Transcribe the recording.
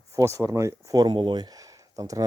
Фосфорною формулою. Там 13.